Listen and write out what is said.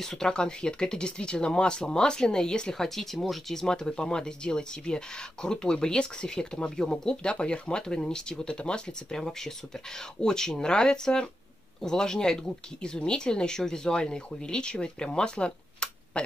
С утра конфетка. Это действительно масло масляное. Если хотите, можете из матовой помады сделать себе крутой блеск с эффектом объема губ, да, поверх матовой нанести вот это маслице, прям вообще супер. Очень нравится. Увлажняет губки изумительно, еще визуально их увеличивает. Прям масло.